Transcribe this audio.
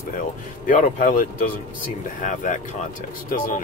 The hill. The autopilot doesn't seem to have that context. It doesn't